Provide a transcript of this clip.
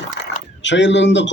Çayırlarında.